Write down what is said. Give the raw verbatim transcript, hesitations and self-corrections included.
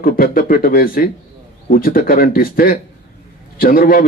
పెద్దపీట వేసి ఉచిత కరెంట్ ఇస్తే చంద్రబాబు.